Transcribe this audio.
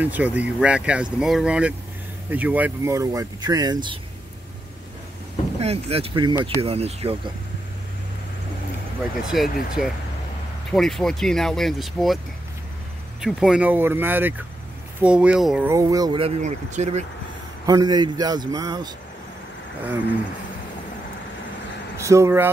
So the rack has the motor on it. There's your wiper motor, wiper trans. And that's pretty much it on this joker. Like I said, it's a 2014 Outlander Sport, 2.0 automatic, four-wheel or all-wheel, whatever you want to consider it. 180,000 miles. Silver.